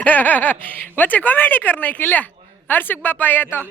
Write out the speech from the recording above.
વચ્ચે કોમેડી કરી નાખી લે હર્ષુક બાપા એ તો.